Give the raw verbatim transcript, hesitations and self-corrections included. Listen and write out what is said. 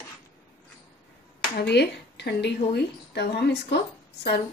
अब ये ठंडी होगी तब हम इसको सर्व।